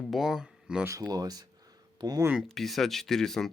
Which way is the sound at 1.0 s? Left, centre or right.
Right.